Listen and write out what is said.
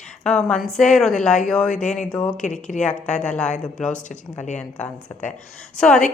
ಮನಸ್ಸೇ ಇರೋದಿಲ್ಲ, ಅಯ್ಯೋ ಇದೇನಿದು ಕಿರಿಕಿರಿ ಆಗ್ತಾಯಿದೆಲ್ಲ ಇದು ಬ್ಲೌಸ್ ಸ್ಟಿಚಿಂಗಲ್ಲಿ ಅಂತ ಅನಿಸುತ್ತೆ. ಸೊ ಅದಕ್ಕೆ.